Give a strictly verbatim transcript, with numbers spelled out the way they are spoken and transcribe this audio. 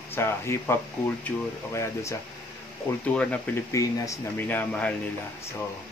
Sa hip-hop culture o kaya doon sa kultura ng Pilipinas na minamahal nila. So,